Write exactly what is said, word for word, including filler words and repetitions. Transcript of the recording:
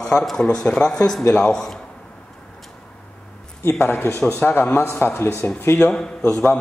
Con los herrajes de la hoja. Y para que se os haga más fácil y sencillo, los vamos